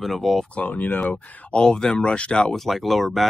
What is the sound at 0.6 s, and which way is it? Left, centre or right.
Speech, left.